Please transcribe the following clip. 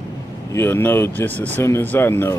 You'll know just as soon as I know.